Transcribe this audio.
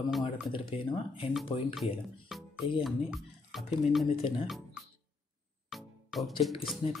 ගමන් ඔයාලට මෙතන පේනවා end point කියලා. ඒ කියන්නේ අපි මෙන්න මෙතන ඔබ්ජෙක්ට් ස්නැප්.